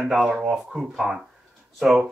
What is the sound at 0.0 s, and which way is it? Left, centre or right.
Speech, centre.